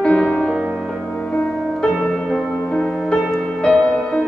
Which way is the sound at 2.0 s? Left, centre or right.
Centre.